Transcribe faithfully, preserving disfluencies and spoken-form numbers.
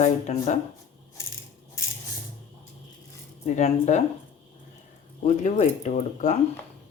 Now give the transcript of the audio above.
ആയിട്ടുണ്ട്. രണ്ട് ഉലുവ ഇട്ട് കൊടുക്കാം.